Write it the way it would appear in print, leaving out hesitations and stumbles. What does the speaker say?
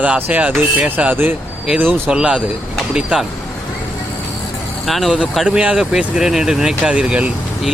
அது அசையாது, பேசாது, எதுவும் சொல்லாது. அப்படித்தான். நான் ஒரு கடுமையாக பேசுகிறேன் என்று நினைக்காதீர்கள்.